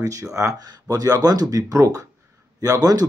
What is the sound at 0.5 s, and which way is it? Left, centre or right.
Speech, right.